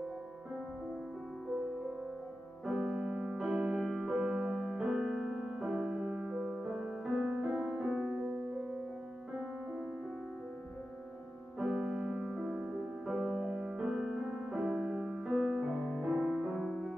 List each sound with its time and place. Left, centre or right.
2.8 s music: centre
11.6 s music: centre